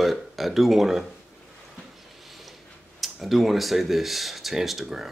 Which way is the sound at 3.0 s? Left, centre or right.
Centre.